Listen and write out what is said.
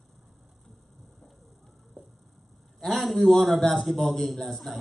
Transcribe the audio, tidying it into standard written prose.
And we won our basketball game last night.